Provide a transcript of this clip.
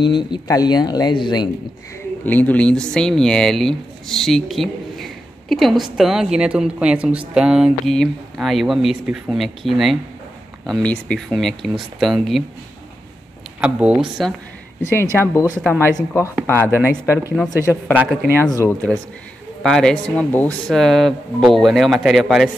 Italian Legend. Lindo, lindo, 100 ml, chique. Aqui tem o Mustang, né? Todo mundo conhece o Mustang. Ah, eu amei esse perfume aqui, né? Amei esse perfume aqui, Mustang. A bolsa. Gente, a bolsa tá mais encorpada, né? Espero que não seja fraca que nem as outras. Parece uma bolsa boa, né? O material parece